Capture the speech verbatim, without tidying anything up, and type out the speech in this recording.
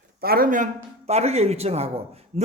빠르면 빠르게 일정하고.